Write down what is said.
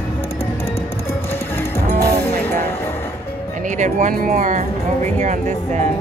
Oh my gosh. I needed one more over here on this end.